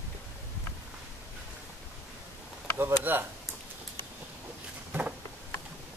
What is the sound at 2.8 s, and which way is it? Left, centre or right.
Speech, right.